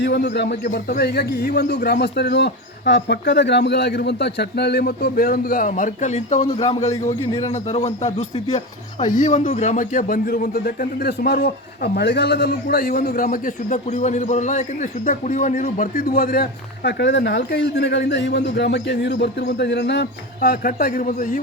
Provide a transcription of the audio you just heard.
ಈ ಒಂದು ಗ್ರಾಮಕ್ಕೆ ಬರ್ತವೆ. ಹೀಗಾಗಿ ಈ ಒಂದು ಗ್ರಾಮಸ್ಥರೇನು ಪಕ್ಕದ ಗ್ರಾಮಗಳಾಗಿರುವಂಥ ಚಟ್ನಹಳ್ಳಿ ಮತ್ತು ಬೇರೊಂದು ಮರ್ಕಲ್ ಇಂಥ ಒಂದು ಗ್ರಾಮಗಳಿಗೆ ಹೋಗಿ ನೀರನ್ನು ತರುವಂಥ ದುಸ್ಥಿತಿ ಈ ಒಂದು ಗ್ರಾಮಕ್ಕೆ ಬಂದಿರುವಂಥದ್ದು. ಯಾಕಂತಂದರೆ ಸುಮಾರು ಮಳೆಗಾಲದಲ್ಲೂ ಕೂಡ ಈ ಒಂದು ಗ್ರಾಮಕ್ಕೆ ಶುದ್ಧ ಕುಡಿಯುವ ನೀರು ಬರಲ್ಲ. ಯಾಕಂದರೆ ಶುದ್ಧ ಕುಡಿಯುವ ನೀರು ಬರ್ತಿದ್ವು ಆದರೆ ಕಳೆದ 4-5 ದಿನಗಳಿಂದ ಈ ಒಂದು ಗ್ರಾಮಕ್ಕೆ ನೀರು ಬರ್ತಿರುವಂಥ ನೀರನ್ನು ಕಟ್ಟಾಗಿರುವಂಥ ಈ.